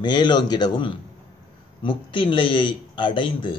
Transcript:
மேலோங்கிடவும் முக்தி நிலையை அடைந்து.